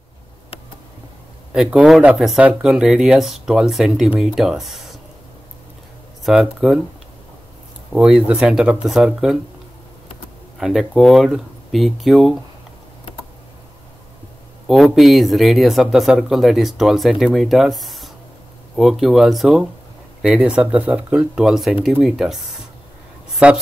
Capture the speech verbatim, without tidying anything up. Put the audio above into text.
A chord of a circle radius twelve centimeters. Circle, O is the center of the circle, and a chord P Q, O P is radius of the circle, that is twelve centimeters. O Q also radius of the circle twelve centimeters.